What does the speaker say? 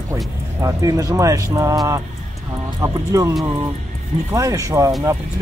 Ты нажимаешь на определенную, не клавишу, а на определенную.